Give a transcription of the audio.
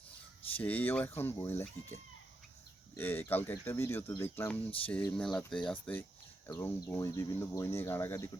সেইও এখন বই লেখিকা। কালকে একটা ভিডিওতে দেখলাম সে মেলাতে আসতে এবং বই, বিভিন্ন বই নিয়ে ঘাটাঘাটি।